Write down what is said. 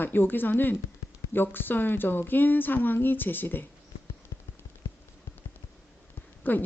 여기서는 역설적인 상황이 제시돼. 그러니까.